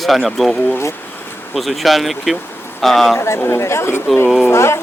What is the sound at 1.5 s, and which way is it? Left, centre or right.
Speech, centre.